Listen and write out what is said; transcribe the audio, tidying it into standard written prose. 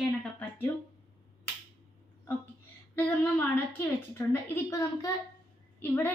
ചെയ്യാനൊക്കെ പറ്റും. ഓക്കെ, ഇത് നമ്മൾ മടക്കി വെച്ചിട്ടുണ്ട്. ഇതിപ്പോൾ നമുക്ക് ഇവിടെ.